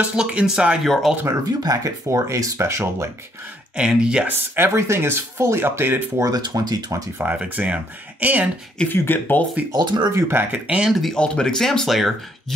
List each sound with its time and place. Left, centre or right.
0.0 s speech: centre
1.4 s speech: right
2.0 s speech: right
3.7 s speech: centre
4.3 s speech: right
4.7 s speech: right
6.2 s speech: right
7.3 s speech: centre
8.8 s speech: left
9.7 s speech: right
10.1 s speech: right
10.9 s speech: centre
11.1 s speech: centre